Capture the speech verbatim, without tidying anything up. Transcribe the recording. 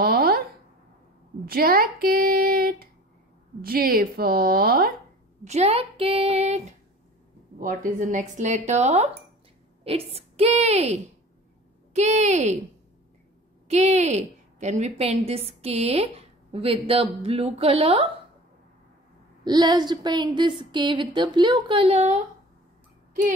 Jacket. J for jacket. What is the next letter? It's K. K. K. Can we paint this K with the blue color? Let's paint this K with the blue color. K.